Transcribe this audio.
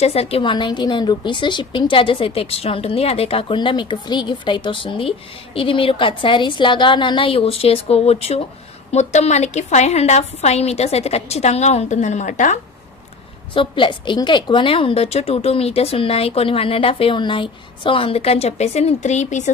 వచ్చేసరికి 199 rupees. Shipping charges అయితే extra ఉంటుంది. అదే కాకుండా మీకు ఫ్రీ గిఫ్ట్ అయితే వస్తుంది. ఇది మీరు కట్ శారీస్ లాగా నన్నా యూస్ చేసుకోవచ్చు. మొత్తం మనకి 5.5, 5 మీటర్స్ అయితే ఖచ్చితంగా ఉంటుందన్నమాట. సో ప్లస్ ఇంకా ఎక్కువనే ఉండొచ్చు. 2 2 మీటర్స్ ఉన్నాయి, కొన్ని 1.5 ఉన్నాయి. సో అందుకని చెప్పేసి నేను త్రీ పీసెస్.